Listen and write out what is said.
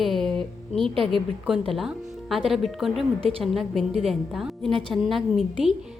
ನೀಟಾಗಿ ಬಿಟ್ಕೊತಲ್ಲ, ಆ ಥರ ಬಿಟ್ಕೊಂಡ್ರೆ ಮುದ್ದೆ ಚೆನ್ನಾಗಿ ಬೆಂದಿದೆ ಅಂತ. ಇದನ್ನು ಚೆನ್ನಾಗಿ ಮಿದ್ದಿ.